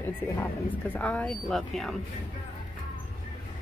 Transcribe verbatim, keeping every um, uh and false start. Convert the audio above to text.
And see what happens, because I love him.